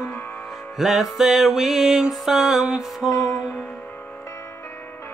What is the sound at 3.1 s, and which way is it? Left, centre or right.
Music, left.